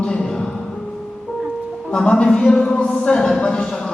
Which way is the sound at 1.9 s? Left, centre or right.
Centre.